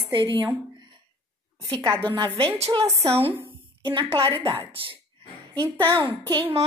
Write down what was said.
Teriam ficado na ventilação e na claridade. Então, quem